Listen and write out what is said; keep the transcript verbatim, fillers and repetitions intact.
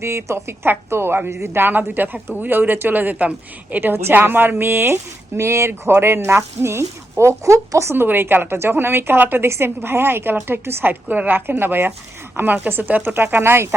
যদি তৌফিক থাকতো, আমি যদি ডানা দুইটা থাকতো, উইরা উইরা চলে যেতাম। এটা হচ্ছে আমার মেয়ে, মেয়ের ঘরের নাতনি, ও খুব পছন্দ করে এই কালারটা। যখন আমি এই কালারটা দেখছি, আমি কি, ভাইয়া এই কালারটা একটু সাইড করে রাখেন না ভাইয়া, আমার কাছে তো এত টাকা নাই।